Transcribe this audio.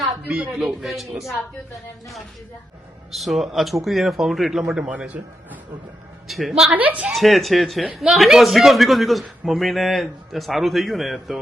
Be Glow Naturals. આપ્યું તને, એમને આપ્યું જા. સો આ છોકરી એને ફાઉન્ડર એટલા માટે માને છે, છે. માને છે? છે. માને? Because મમ્મીને સારું થઈ ગયું ને તો.